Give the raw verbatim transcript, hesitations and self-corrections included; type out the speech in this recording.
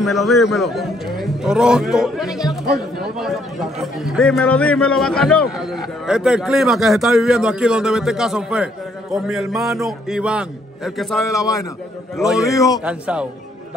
Dímelo, dímelo. Toronto. Dímelo, dímelo, bacano. Este es el clima que se está viviendo aquí donde vete Casa Fe, con mi hermano Iván, el que sabe de la vaina. Lo Oye, dijo. Cansado.